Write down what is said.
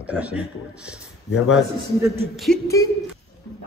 Wer war Das ist wieder die Kitty.